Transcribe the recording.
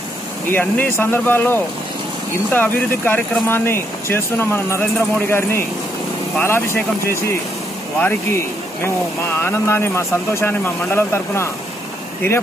ఈ అన్ని సందర్భాల్లో ఇంత అభివృద్ధి కార్యక్రమాన్ని చేస్తున్న మన నరేంద్ర మోడీ గారిని పాలాభిషేకం చేసి వారికి మేము మా ఆనందాన్ని, మా సంతోషాన్ని మా మండలం తరఫున తెలియ.